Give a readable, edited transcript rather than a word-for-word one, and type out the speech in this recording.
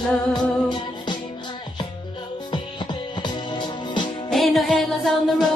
Low. Ain't no headlights on the road.